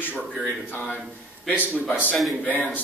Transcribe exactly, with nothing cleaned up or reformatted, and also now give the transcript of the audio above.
Short period of time, basically by sending vans.